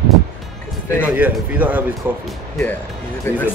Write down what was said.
If you don't have his coffee. Yeah, he's a bit.